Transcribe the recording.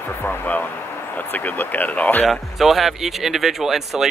Perform well, and that's a good look at it all. Yeah. So we'll have each individual installation.